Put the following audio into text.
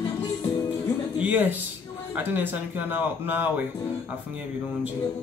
Yes, ate nensanyukira naawe afunye ebirungi.